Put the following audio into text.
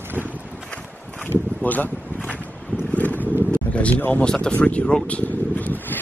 What was that? Guys, almost at the Freaky Road.